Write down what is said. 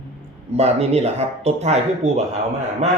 บาดนี้นี่แหละครับตบท้ายคือปู่บะขาวมา